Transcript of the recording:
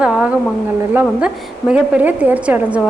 ஆகமங்கள் எல்லாம் வந்து மிகப்பெரிய தேர்ச்சி அடைஞ்சவர்.